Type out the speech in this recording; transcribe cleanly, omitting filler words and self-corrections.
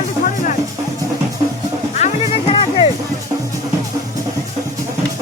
আমি খেলা আছে।